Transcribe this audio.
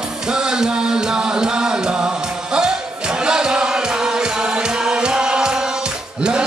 La la la la la. La la la la.